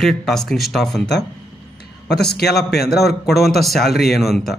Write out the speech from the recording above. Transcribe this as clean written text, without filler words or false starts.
Tasking staff ಅಂತ. ಮತ್ತು scale of pay ಅಂದರೆ ಅವ್ರಿಗೆ ಕೊಡುವಂಥ ಸ್ಯಾಲ್ರಿ ಏನು ಅಂತ.